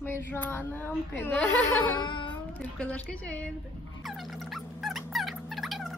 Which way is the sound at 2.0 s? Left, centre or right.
Centre.